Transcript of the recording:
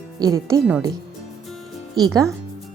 ಈ ರೀತಿ ನೋಡಿ. ಈಗ.